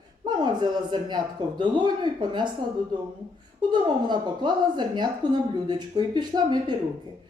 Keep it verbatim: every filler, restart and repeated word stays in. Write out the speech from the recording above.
Мама взяла зернятко в долоню і понесла додому. Удома вона поклала зернятко на блюдечко і пішла мити руки.